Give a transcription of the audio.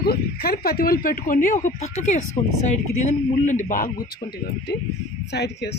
కానీ ప్రతి వాళ్ళు పెట్టుకోండి, ఒక పక్కకి వేసుకోండి సైడ్కి. ఇది ఏదైనా ముళ్ళు అండి బాగా గుచ్చుకుంటాయి కాబట్టి సైడ్కి వేసుకోండి.